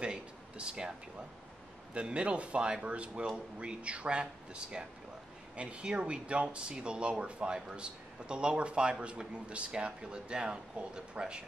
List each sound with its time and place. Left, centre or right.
0.0 s speech: centre
2.0 s speech: right